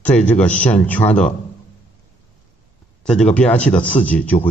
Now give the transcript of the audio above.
在这个线圈的，在这个变压器的刺激就会。